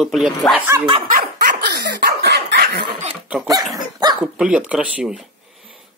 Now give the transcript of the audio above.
Плед красивый. Какой плед красивый.